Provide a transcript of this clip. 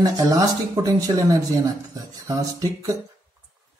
Elastic potential energy ಏನಾಗ್ತದೆ? Elastic.